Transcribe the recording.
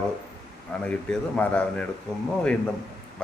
ആണ് കിട്ടിയത്. മാലാവിനെ എടുക്കുന്നു. വീണ്ടും.